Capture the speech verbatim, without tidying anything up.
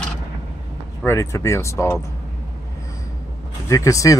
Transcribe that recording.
It's ready to be installed. As you can see,